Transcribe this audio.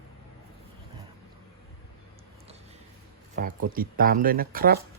ฝากกดติดตามด้วยนะครับ